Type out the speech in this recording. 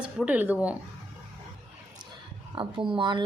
போட்டு எழுதுவோம். அப்போ.